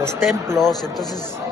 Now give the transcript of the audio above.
Los templos, entonces.